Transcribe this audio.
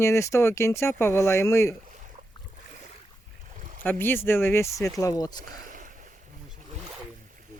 Не з того кінця повела, і ми об'їздили весь Світловодськ. Ну, ми ще заїхали не туди.